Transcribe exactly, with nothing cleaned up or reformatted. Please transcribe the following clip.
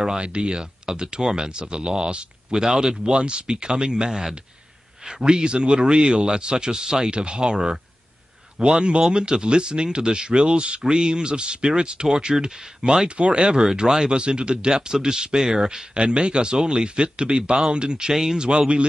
Idea of the torments of the lost without at once becoming mad. Reason would reel at such a sight of horror. One moment of listening to the shrill screams of spirits tortured might forever drive us into the depths of despair and make us only fit to be bound in chains while we live.